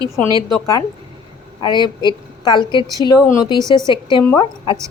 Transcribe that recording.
ফোনের দোকান। আর কালকে ছিল 29শে সেপ্টেম্বর, আজ।